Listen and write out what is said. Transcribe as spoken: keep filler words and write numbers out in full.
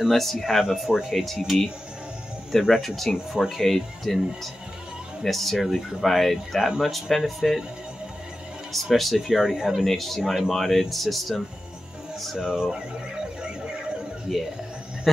Unless you have a four K T V, the RetroTink four K didn't necessarily provide that much benefit, especially if you already have an H D M I modded system. So, yeah.